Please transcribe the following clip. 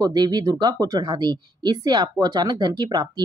को देवी दुर्गा को चढ़ा दें, इससे आपको अचानक धन की प्राप्ति।